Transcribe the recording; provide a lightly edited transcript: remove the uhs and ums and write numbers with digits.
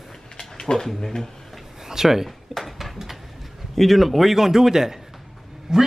Fuck you, nigga. Trey. You doing? What are you gonna do with that?